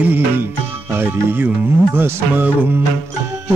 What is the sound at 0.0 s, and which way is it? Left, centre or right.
Music, right.